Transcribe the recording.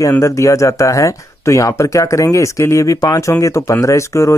के अंदर दिया जाता है। तो यहाँ पर क्या करेंगे, इसके लिए भी 5 होंगे तो 15 स्क्वायर हो।